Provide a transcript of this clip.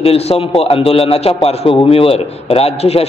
Sump आंदोलनाच्या पार्श्वभूमीवर राज्य शासन.